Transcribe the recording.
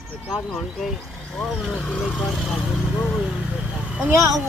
Kanon kay wa mo sila kwarta, maluoy man kita. Unya.